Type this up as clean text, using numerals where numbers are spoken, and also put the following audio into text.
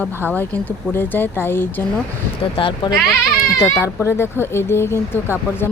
হাওয়ায় কিন্তু পড়ে যায়, তাই এই জন্য। তো তারপরে দেখো এদিকে কিন্তু কাপড় জামা।